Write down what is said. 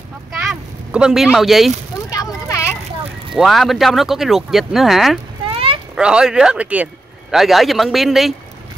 Màu cam. Của bạn Bin màu gì? Bên trong các bạn. Wow, bên trong nó có cái ruột vịt nữa hả? Rồi rớt rồi kìa. Rồi gửi cho bạn Bin đi.